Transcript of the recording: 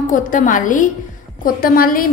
කොත්තමල්ලි. කොත්තමල්ලි.